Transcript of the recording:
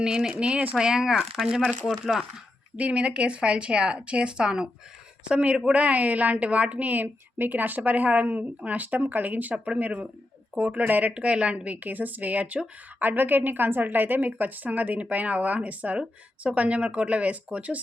నేనే స్వయంగా కన్జ్యూమర్ కోర్టులో దీని మీద కేసు ఫైల్ చేస్తాను. సో మీరు కూడా ఇలాంటి వాటిని మీకు నష్టపరిహారం నష్టం కలిగించినప్పుడు మీరు కోర్టులో డైరెక్ట్గా ఇలాంటివి కేసెస్ వేయచ్చు. అడ్వకేట్ని కన్సల్ట్ అయితే మీకు ఖచ్చితంగా దీనిపైన అవగాహన ఇస్తారు. సో కన్జ్యూమర్ కోర్టులో వేసుకోవచ్చు.